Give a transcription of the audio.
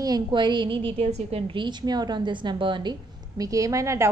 Enquiry, any details, you can reach me out on this number అండి. మీకు ఏమైనా.